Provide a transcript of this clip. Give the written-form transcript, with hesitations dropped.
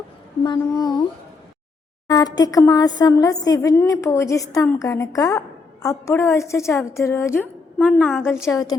మనము కార్తీక మాసంలో శివుణ్ణి పూజిస్తాం కనుక అప్పుడు వచ్చే చవితి రోజు మన నాగుల చవితి.